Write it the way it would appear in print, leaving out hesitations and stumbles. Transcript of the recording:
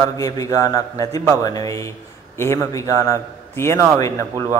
වර්ගයේ පිගානක් නැති බව නෙවෙයි. එහෙම පිගානක් තියෙනවා වෙන්න පුළුවන්.